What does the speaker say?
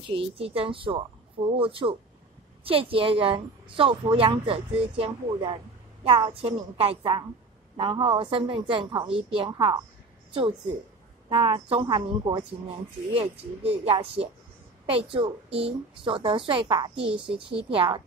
局稽征所服务处，切结人、受抚养者之监护人要签名盖章，然后身份证统一编号、住址，那中华民国几年几月几日要写。备注一：所得税法第17条。